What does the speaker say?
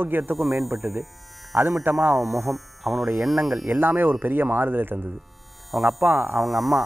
ஆரோக்கியத்துக்கும் மேம்பட்டது. அது மட்டுமா அவன் முகம், அவனுடைய எண்ணங்கள் எல்லாமே ஒரு பெரிய மாறுதலை தந்தது. அவங்க அப்பா அவங்க அம்மா.